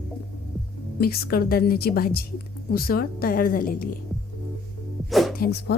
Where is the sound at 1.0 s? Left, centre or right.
Left.